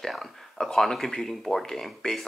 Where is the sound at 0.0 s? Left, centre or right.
Centre.